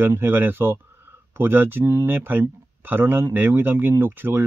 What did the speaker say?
회관에서 보좌진의 발언한 내용이 담긴 녹취록을